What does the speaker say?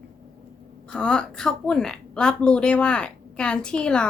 เพราะข้าวปุ้นน่ะรับรู้ได้ว่าการที่เรา